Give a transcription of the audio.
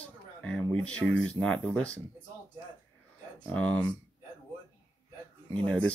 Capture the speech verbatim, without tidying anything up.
And we choose not to listen. Um, you know, this.